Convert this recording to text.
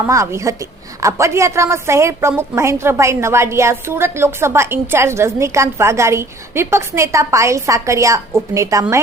આવી હતી. આ પદયાત્રામાં શહેર પ્રમુખ મહેન્દ્રભાઈ નવાડિયા, સુરત લોકસભા ઇન્ચાર્જ રજનીકાંત વાઘારી, વિપક્ષ નેતા પાયલ સાકરિયા, ઉપનેતા.